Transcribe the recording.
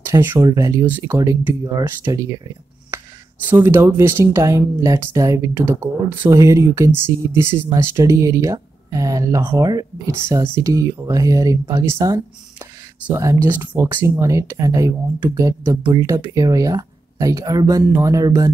threshold values according to your study area. So without wasting time, let's dive into the code. So here you can see this is my study area and Lahore, it's a city over here in Pakistan. So I'm just focusing on it and I want to get the built up area like urban, non-urban.